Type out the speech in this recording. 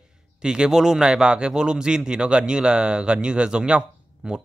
Thì cái volume này và cái volume zin thì nó gần như là giống nhau.